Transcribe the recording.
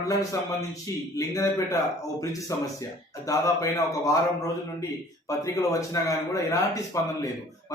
మండలానికి సంబంధించి లింగన్నపేట ఓ బ్రిడ్జ్ సమస్య దాదాపు ఒక వారం రోజుల నుండి పత్రికలు వచ్చినా కానీ కూడా ఎలాంటి స్పందన లేదు.